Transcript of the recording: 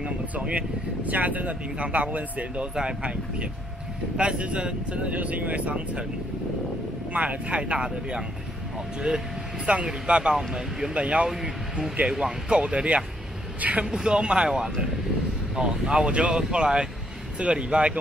那么重，因为现在真的平常大部分时间都在拍影片，但是这真的就是因为商城卖了太大的量了哦，就是上个礼拜把我们原本要预估给网购的量全部都卖完了哦，然后我就后来这个礼拜跟。